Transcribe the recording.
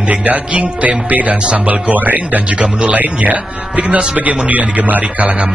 Dendeng daging, tempe, dan sambal goreng, dan juga menu lainnya dikenal sebagai menu yang digemari kalangan.